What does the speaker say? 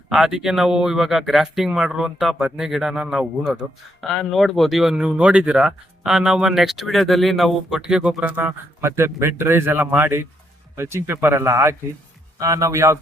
ಅದಕ್ಕೆ ನಾವು ಇವಾಗ ಗ್ರಾಫ್ಟಿಂಗ್ ಮಾಡಿರುವಂಥ ಬದನೆ ಗಿಡನ ನಾವು ಉಣೋದು. ನೋಡ್ಬೋದು, ಇವಾಗ ನೀವು ನೋಡಿದ್ದೀರಾ. ನಾವು ನೆಕ್ಸ್ಟ್ ವಿಡಿಯೋದಲ್ಲಿ ನಾವು ಕೊಟ್ಟಿಗೆ ಗೊಬ್ಬರನ ಮತ್ತೆ ಬೆಡ್ ರೈಸ್ ಎಲ್ಲ ಮಾಡಿ, ಮಲ್ಚಿಂಗ್ ಪೇಪರ್ ಎಲ್ಲ ಹಾಕಿ ನಾವು ಯಾವ.